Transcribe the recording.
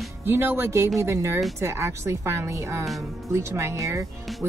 You know what gave me the nerve to actually finally bleach my hair was